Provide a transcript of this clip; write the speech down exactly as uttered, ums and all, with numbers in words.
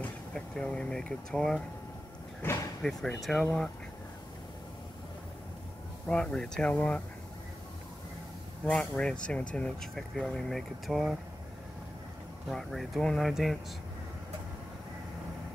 Factory O E M air good tyre, left rear tail light, right rear tail light, right rear seventeen inch factory O E M air good tyre, right rear door no dents.